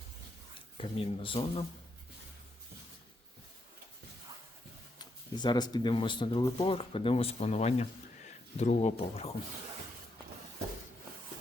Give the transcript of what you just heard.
Камінна зона. І зараз підіймемось на другий поверх, подивимось планування другого поверху.